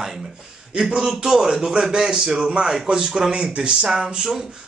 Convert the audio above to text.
Il produttore dovrebbe essere ormai quasi sicuramente Samsung.